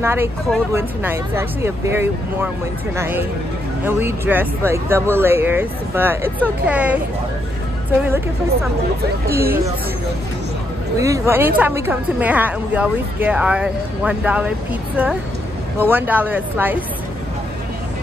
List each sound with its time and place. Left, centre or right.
0.0 s a woman's voice: centre
9.3 s speech: right
11.0 s a woman's voice: centre